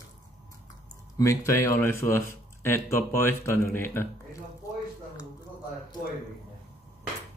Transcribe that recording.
Miksei ole et oo poistanut niitä? En oo poistanut, mutta katsotaan, että toimii ne.